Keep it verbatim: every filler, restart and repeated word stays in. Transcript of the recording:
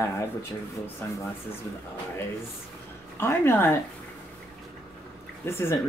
Which are little sunglasses with eyes. I'm not, this isn't